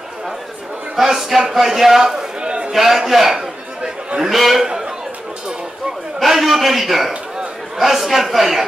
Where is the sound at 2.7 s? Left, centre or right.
Centre.